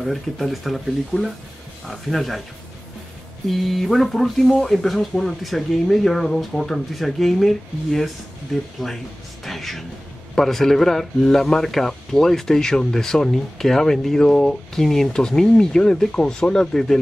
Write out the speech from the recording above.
A ver qué tal está la película a final de año. Y bueno, por último, empezamos con una noticia gamer y ahora nos vamos con otra noticia gamer y es de PlayStation. Para celebrar la marca PlayStation de Sony, que ha vendido 500 mil millones de consolas desde el